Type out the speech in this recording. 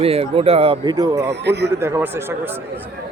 আমি গোটা video, full video দেখাবার চেষ্টা করছি।